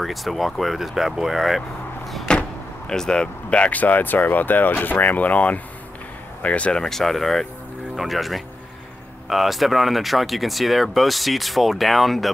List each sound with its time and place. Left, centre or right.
0.0 s speech: centre
2.3 s vehicle: centre
2.9 s speech: centre